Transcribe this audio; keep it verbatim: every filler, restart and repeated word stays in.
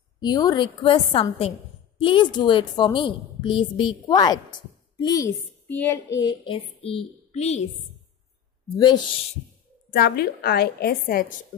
You request something. Please do it for me. Please be quiet. Please, P L A S E, please. Wish, W I S H.